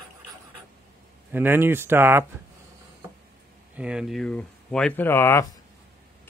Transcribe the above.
And then you stop and you wipe it off.